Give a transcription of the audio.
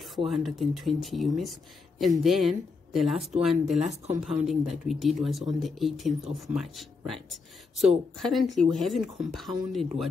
420 UMIS. And then the last one, the last compounding that we did was on the 18th of March, right? So currently we haven't compounded what